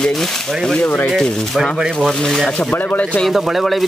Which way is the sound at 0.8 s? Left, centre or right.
Left.